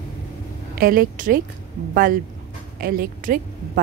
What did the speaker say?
Electric bulb, electric.